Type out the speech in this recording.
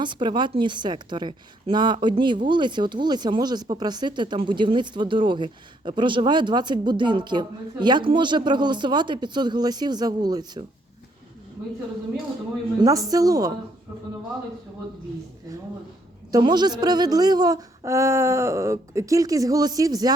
Нас приватні сектори. На одній вулиці, от вулиця може попросити там будівництво дороги. Проживає 20 будинків. Так, ми це Як може розуміємо. проголосувати 500 голосів за вулицю? Ми це розуміємо, тому і ми У нас село. пропонували всього 200. Ну, от. То може справедливо кількість голосів взяти.